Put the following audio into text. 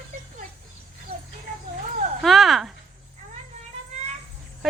ಹಾಂ.